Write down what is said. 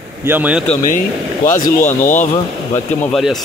E amanhã também, quase lua nova, vai ter uma variação.